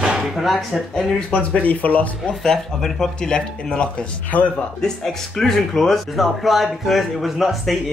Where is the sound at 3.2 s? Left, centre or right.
Left.